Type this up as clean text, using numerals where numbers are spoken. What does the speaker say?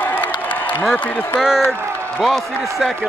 Murphy to third, Bossy to second.